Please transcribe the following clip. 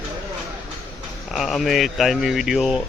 આ અમે કાયમી વિડીયો.